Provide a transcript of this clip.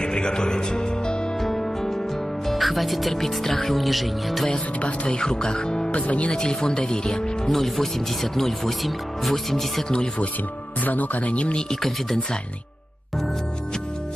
Приготовить. Хватит терпеть страх и унижение. Твоя судьба в твоих руках. Позвони на телефон доверия 080 08 80 08. Звонок анонимный и конфиденциальный.